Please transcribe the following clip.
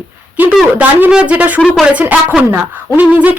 কিন্তু দানিয়েল ওয়াজ যেটা শুরু করেছেন এখন না, উনি নিজেকে